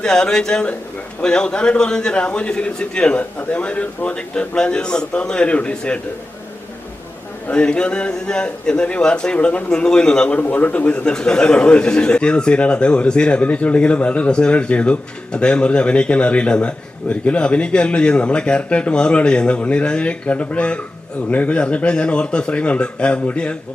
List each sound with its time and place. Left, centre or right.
0.0 s a man's voice: centre
7.4 s a man's voice: left
9.6 s a man's voice: centre
10.4 s a man's voice: left
11.1 s a man's voice: centre